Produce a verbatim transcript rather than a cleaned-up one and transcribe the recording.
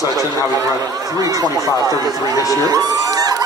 Section, having run three twenty-five thirty-three this year.